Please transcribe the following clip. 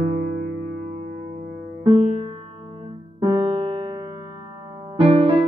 (no speech)